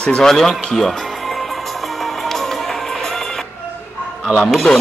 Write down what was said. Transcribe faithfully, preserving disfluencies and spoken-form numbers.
Vocês olham aqui, ó. Olha lá, mudou.